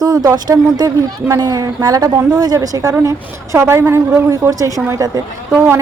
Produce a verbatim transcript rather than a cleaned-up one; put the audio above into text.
দশটার মধ্যে মানে মেলাটা বন্ধ হয়ে যাবে, সে কারণে সবাই মানে ঘোরাঘুরি করছে এই সময়টাতে। তো অনেক।